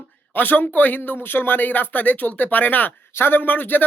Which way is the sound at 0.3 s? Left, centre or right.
Left.